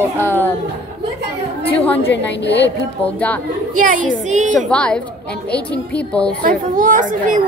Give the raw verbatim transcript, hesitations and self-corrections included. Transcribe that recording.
Um, two hundred ninety-eight people died. Yeah, you see? Survived, and eighteen people My philosophy.